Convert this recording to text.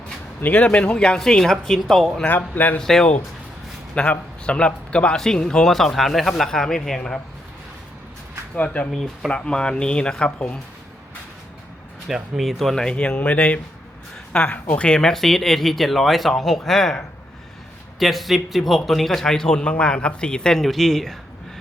นี่ก็จะเป็นพวกยางซิ่งนะครับคินโตะนะครับแลนเซล นะครับสำหรับกระบะซิ่งโทรมาสอบถามได้ครับ ราคาไม่แพงนะครับ ก็จะมีประมาณนี้นะครับผม เดี๋ยวมีตัวไหนยังไม่ได้ อ่ะ โอเคแม็กซีด AT 700 265 70 16 ตัวนี้ก็ใช้ทนมาก ๆ ครับสี่เส้นอยู่ที่